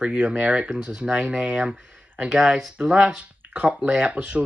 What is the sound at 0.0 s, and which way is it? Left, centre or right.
Speech, right.